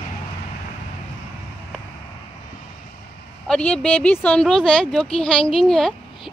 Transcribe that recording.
और ये baby sunrose है जो कि हैंगिंग है।